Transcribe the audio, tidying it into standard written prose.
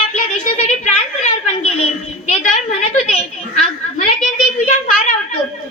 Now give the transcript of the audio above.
आपल्या देशासाठी प्राण पण अर्पण केले. ते तर म्हणत होते, मला त्यांचा एक विचार फार आवडतो.